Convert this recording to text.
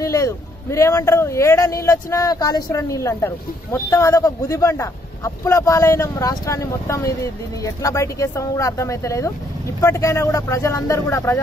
లేదు. మీరేమంటారు, ఏడ నీళ్ళు వచ్చినా కాళేశ్వరం నీళ్ళు అంటారు. మొత్తం అదొక గుదిబండ, అప్పుల పాలైన రాష్ట్రాన్ని మొత్తం ఇది దీన్ని ఎట్లా బయటికి వేస్తామో కూడా అర్థమైతలేదు. ఇప్పటికైనా కూడా ప్రజలందరూ కూడా ప్రజా